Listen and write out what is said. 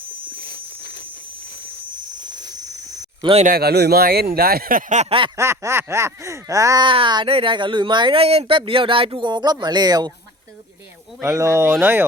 น้อยได้ก็ลุยไม้เอ็นได้ ได้ก็ลุยไม้ได้เอ็นแป๊บเดียวได้จูก็ออกรบมาแล้ว มันเติบอยู่แล้ว ฮัลโหลน้อย.